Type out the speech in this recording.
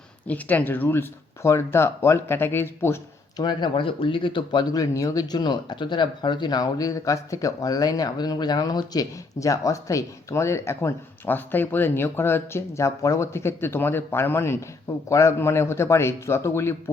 Extant rules for the all categories post. তোমরা এখানে বলা হচ্ছে, উল্লিখিত পদগুলির নিয়োগের জন্য এতদ্বারা ভারতীয় নাগরিকদের কাছ থেকে অনলাইনে আবেদনগুলো জানানো হচ্ছে, যা অস্থায়ী। তোমাদের এখন অস্থায়ী পদে নিয়োগ করা হচ্ছে, যা পরবর্তী ক্ষেত্রে তোমাদের পার্মানেন্ট করা মানে হতে পারে। যতগুলি।